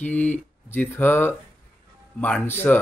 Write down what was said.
की जिथं माणसं.